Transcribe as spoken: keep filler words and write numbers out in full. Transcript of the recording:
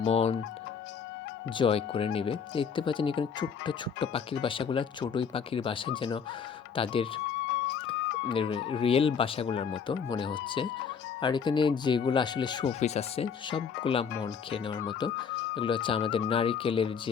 মন জয় করে নেবে। দেখতে পাচ্ছেন এখানে ছোট্ট ছোট্ট পাখির বাসাগুলো, ছোটই পাখির বাসা যেন তাদের রিয়েল বাসাগুলোর মতো মনে হচ্ছে। আর এখানে যেগুলো আসলে শোপিস আছে সবগুলা মন খেয়ে নেওয়ার মতো। এগুলো হচ্ছে আমাদের নারিকেলের যে।